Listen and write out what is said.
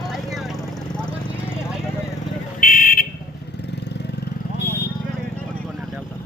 పట్టుకొని.